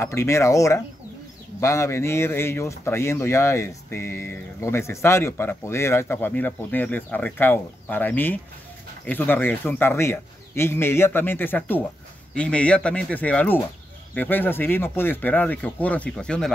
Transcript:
A primera hora van a venir ellos trayendo ya lo necesario para poder a esta familia ponerles a recaudo. Para mí es una reacción tardía. Inmediatamente se actúa, inmediatamente se evalúa. Defensa Civil no puede esperar de que ocurran situaciones.